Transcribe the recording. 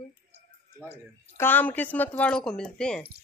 काम किस्मत वालों को मिलते हैं।